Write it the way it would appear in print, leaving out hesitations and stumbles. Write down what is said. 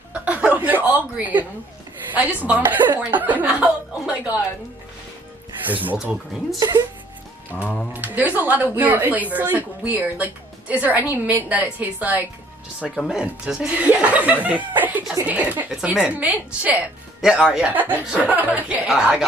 They're all green. I just vomited corn in my mouth. Oh my god. There's multiple greens? Oh. There's a lot of weird flavors. Like weird. Like, is there any mint that it tastes like? Just like a mint. Just yeah. Like, just mint. It's a mint. It's mint chip. Yeah, all right, yeah. Mint chip. Like, okay. All right, I got